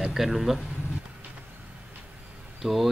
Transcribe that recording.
कर लूँगा। तो।